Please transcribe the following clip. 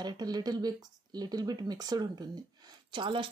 Character little bit mixed ఉంటుంది. చాలా.